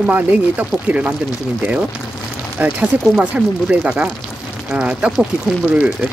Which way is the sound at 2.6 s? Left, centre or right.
Centre.